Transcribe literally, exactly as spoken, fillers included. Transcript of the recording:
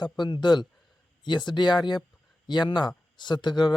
Dal S D R F यांना सतर्क.